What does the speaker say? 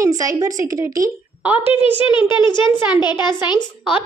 In cyber security, artificial intelligence and data science.